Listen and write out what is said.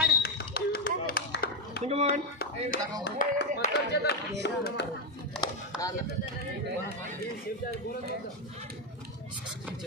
Singamohan.